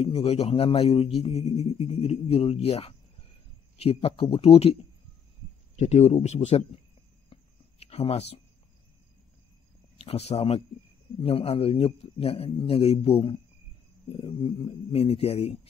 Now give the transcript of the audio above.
Ñu koy jox ngànnaay yu dul jeex ci pakk bu tuuti, ca teewut bis bu set Hamas xasaam ak ñoom àndal ñëpp ña ngay boom militaires yi.